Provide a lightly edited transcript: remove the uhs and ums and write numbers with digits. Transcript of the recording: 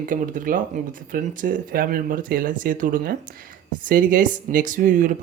Income எடுத்துக்கலாம். உங்களுக்கு friends, family members எல்லாம் சேர்த்து விடுங்க. சரி கைஸ், நெக்ஸ்ட் வீடியோவில்.